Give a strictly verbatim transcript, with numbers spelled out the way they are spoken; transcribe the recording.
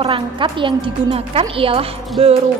Perangkat yang digunakan ialah berupa